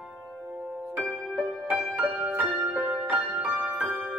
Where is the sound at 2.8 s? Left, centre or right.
Centre.